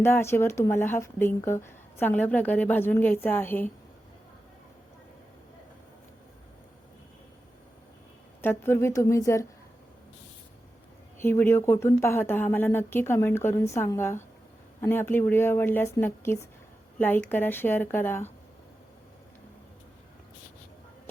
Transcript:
आचेवर तुम्हाला हा डिंक चांगल्या प्रकारे भाजून घ्यायचा आहे. तत्पूर्वी तुम्ही जर ही व्हिडिओ कुठून पाहत आहात मला नक्की कमेंट करून सांगा आणि आपली व्हिडिओ आवडल्यास नक्कीच लाईक करा, शेअर करा.